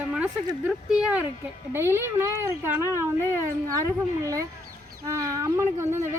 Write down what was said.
மனசுக்கு திருப்தியாக இருக்குது. டெய்லி விநாயகருக்கு ஆனால் வந்து அருகம்புல், அம்மனுக்கு வந்து அந்த.